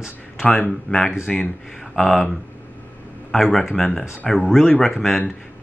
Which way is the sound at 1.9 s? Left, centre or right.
Centre.